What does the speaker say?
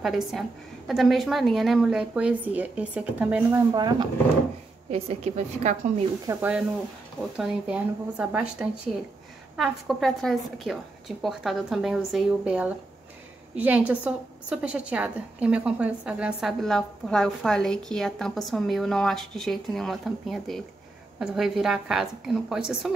Aparecendo. É da mesma linha, né? Mulher e Poesia. Esse aqui também não vai embora, não. Esse aqui vai ficar comigo, que agora no outono e inverno eu vou usar bastante ele. Ah, ficou pra trás aqui, ó. De importado eu também usei o Bela. Gente, eu sou super chateada. Quem me acompanha no Instagram sabe, lá por lá eu falei que a tampa sumiu. Não acho de jeito nenhum a tampinha dele. Mas eu vou revirar a casa, porque não pode sumir.